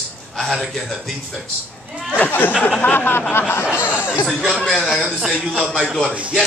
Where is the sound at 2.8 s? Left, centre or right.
Left.